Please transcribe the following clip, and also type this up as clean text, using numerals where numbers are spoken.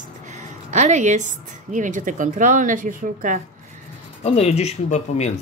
Ale jest. Nie wiem, gdzie te kontrolne się szuka. One gdzieś chyba pomiędzy.